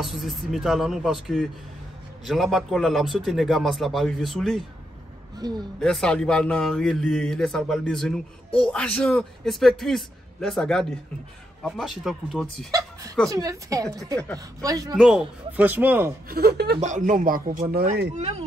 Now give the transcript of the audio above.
Souzestime talan nou paske jan l ap bat kò l la la, m swete nèg a mas la pa rive sou li. Lè sa li pral nan rele, lè sa li pral bezwen nou. Oh, ajan, enspektris! Lè sa gade. Ap mache tankou tòti. Tu me fais rire. Franchement. Non, franchement, non, m pa konprann anyen. Menm.